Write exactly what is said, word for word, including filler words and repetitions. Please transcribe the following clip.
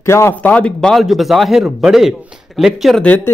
क्या आफ्ताब इकबाल जो बज़ाहिर बड़े लेक्चर देते।